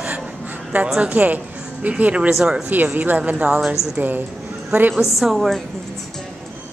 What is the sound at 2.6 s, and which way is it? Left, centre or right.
A woman's voice, right.